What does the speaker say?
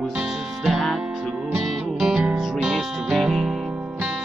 Is that close history.